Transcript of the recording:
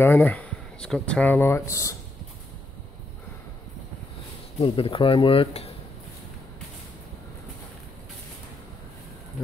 Owner. It's got tail lights, a little bit of chrome work.